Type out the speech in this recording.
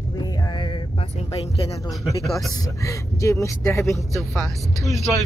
We are passing by in Kennon Road because Jim is driving too fast. Who's driving?